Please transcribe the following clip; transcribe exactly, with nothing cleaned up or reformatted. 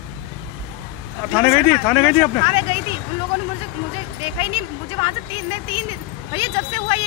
थाने गई थी? थाने गई थी आपने? हाँ, मैं गई थी। उन लोगों ने मुझे मुझे देखा ही नहीं। मुझे वहाँ से तीन मैं तीन दिन भैया जब से हुआ ये।